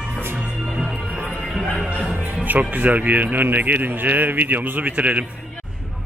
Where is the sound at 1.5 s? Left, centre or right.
Centre.